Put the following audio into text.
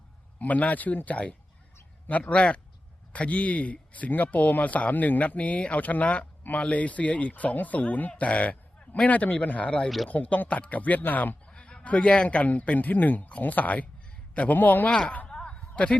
มันน่าชื่นใจ นัดแรก ขยี้สิงคโปร์มา 3-1 นัดนี้เอาชนะมาเลเซียอีก 2-0 แต่ไม่น่าจะมีปัญหาอะไร เดี๋ยวคงต้องตัดกับเวียดนาม เพื่อแย่งกันเป็นที่หนึ่งของสาย แต่ผมมองว่า จะที่